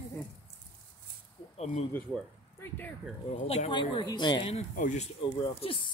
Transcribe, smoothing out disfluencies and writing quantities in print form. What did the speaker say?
I'll move this where? Right there. Here, we'll hold that Like right where he's standing. Oh, just over out the... Just.